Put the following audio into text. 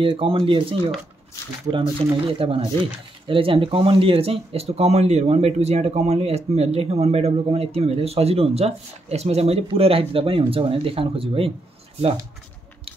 कमन लिएर चाहिँ यो पुरानो चाहिँ मैले यता बनाएको थिएँ। यसलाई चाहिँ हामीले कमन लिएर चाहिँ यस्तो कमन लिएर 1/2 जीबाट कमन लिएर यतिमा भ्यालु राख्यो, 1/W common यतिमा भ्यालु सजिलो हुन्छ। यसमा चाहिँ मैले पुरै राखिदिँदा पनि हुन्छ भनेर देखाउन खोजेको है। ल।